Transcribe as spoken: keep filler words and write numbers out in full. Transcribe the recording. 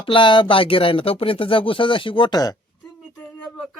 आपला भाग्य राही ना तोपर्यंत जगूसच अशी गोठ. तुम्ही तर.